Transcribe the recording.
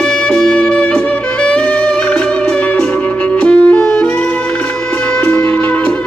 (no speech)